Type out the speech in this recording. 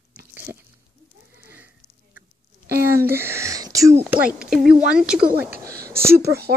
Okay. And to, like, if you wanted to go, like, super hard.